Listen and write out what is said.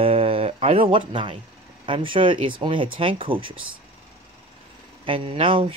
I don't know what 9. I'm sure it's only had 10 coaches. And now